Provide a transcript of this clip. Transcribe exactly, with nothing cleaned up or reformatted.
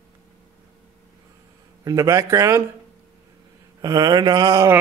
In the background. And uh,